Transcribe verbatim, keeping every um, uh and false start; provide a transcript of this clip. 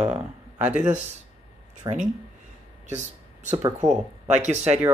Adidas training, just super cool. Like you said, you're.